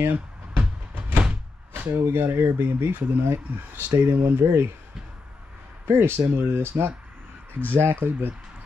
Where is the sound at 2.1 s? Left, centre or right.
Right.